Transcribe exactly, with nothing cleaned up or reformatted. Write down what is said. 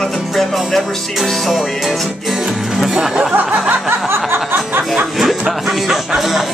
To prep, I'll never see your sorry ass again.